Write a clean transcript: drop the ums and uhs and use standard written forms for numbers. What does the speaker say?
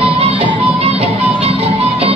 (no speech)